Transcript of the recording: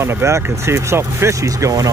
On the back and see if something fishy's going on.